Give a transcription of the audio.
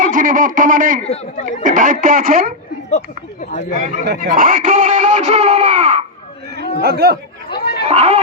যিনি বর্তমানে দায়িত্বে আছেন। আক্রমণে নজরুল মামা।